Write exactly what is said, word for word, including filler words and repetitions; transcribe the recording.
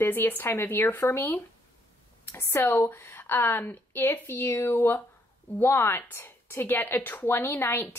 busiest time of year for me. So um, if you want to get a twenty nineteen